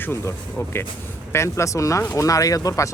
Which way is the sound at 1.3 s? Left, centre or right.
Left.